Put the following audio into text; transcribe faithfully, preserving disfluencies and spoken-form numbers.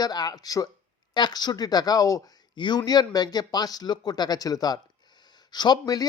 আটশো একষট্টি টাকা ও ইউনিয়ন ব্যাংকে পাঁচ লক্ষ টাকা ছিল তার। সব মিলিয়ে।